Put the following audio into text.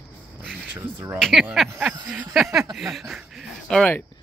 You chose the wrong one. All right.